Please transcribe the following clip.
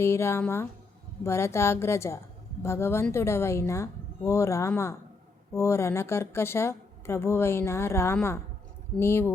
శ్రీరామ భరతాగ్రజ భగవంతుడవైన ఓ రామా! ఓ రణకర్కశ ప్రభువైన రామా! నీవు.